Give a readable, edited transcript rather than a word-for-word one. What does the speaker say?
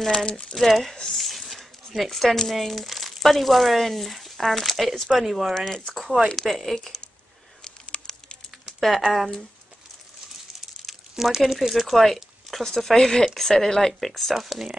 And then this is an extending bunny warren, and it's bunny warren, it's quite big, but my guinea pigs are quite claustrophobic, so they like big stuff anyway.